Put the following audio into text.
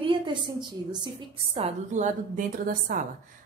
Ter sentido-se fixado do lado de dentro da sala.